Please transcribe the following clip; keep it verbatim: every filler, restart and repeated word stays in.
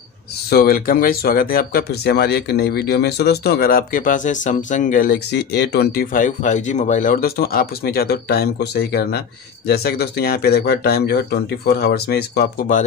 So welcome guys, स्वागत है आपका फिर से हमारी एक नई वीडियो में। सो दोस्तों, अगर आपके पास है Samsung Galaxy A twenty five five G mobile और दोस्तों आप उसमें चाहते हो टाइम को सही करना, जैसा कि दोस्तों यहाँ पे देखो टाइम जो है twenty four hours में इसको आपको बारह।